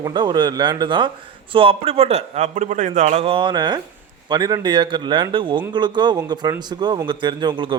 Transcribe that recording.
கொண்ட ஒரு லேண்டு தான். ஸோ அப்படிப்பட்ட இந்த அழகான 12 ஏக்கர் லேண்டு உங்களுக்கோ உங்கள் ஃப்ரெண்ட்ஸுக்கோ உங்கள் தெரிஞ்சவங்களுக்கோ.